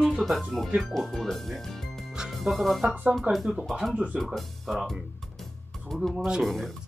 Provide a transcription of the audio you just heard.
人たちも結構そうだよね。だからたくさん書いてるとか繁盛してるかって言ったら、そうでもないよね。